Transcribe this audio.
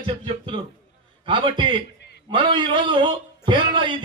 చెప్పి చెప్తున్నారు. కాబట్టి మనం ఈరోజు కేరళ ఈ